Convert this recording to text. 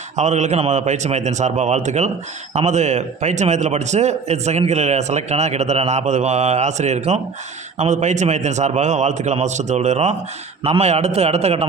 அவர்களுக்கு நம்ம பயிற்சி மையத்தின் சார்பாக வாழ்த்துக்கள். நமது பயிற்சி மையத்தில் படித்து second grade select ஆனால் கிட்டத்தட்ட 40 ஆசிரியருக்கும் நமது பயிற்சி மையத்தின் சார்பாக வாழ்த்துக்களை மஸ்ட் சொல்கிறோம். நம்ம அடுத்த கட்டம்.